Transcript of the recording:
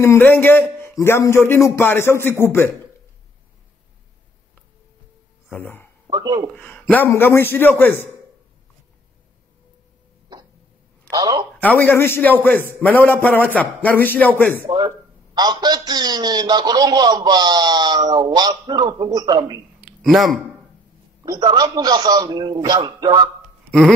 Nimrenge, ngamdjo dinu pare, sha utsikupe. Allô. Ok. Naam, ngamhishiliyo kwezi. Allô? Awi, ngaruhishiliyo kwezi. Mana ula para WhatsApp. Ngaruhishiliyo kwezi. En fait, nakorongoa amba wasiru mfungu Sambi. Naam. Bitarafu nga Sambi, Ngazidja.